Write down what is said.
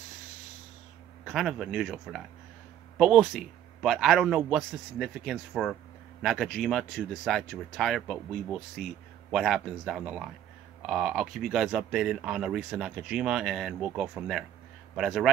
Kind of unusual for that. But we'll see. But I don't know what's the significance for Nakajima to decide to retire, but we will see what happens down the line. I'll keep you guys updated on Arisa Nakajima, and we'll go from there. But as of right